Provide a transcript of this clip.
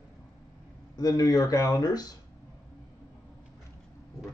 the New York Islanders.